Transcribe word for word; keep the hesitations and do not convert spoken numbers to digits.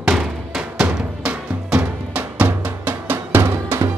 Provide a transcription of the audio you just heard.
(no speech)